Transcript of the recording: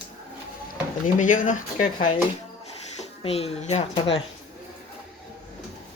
อันนี้ไม่เยอะเนาะแก้ไข ไม่ยากเท่าไหร่